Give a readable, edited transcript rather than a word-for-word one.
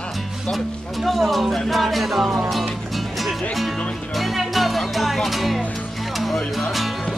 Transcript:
No, not at all. Dick, you're going to And another guy. Oh, you're not?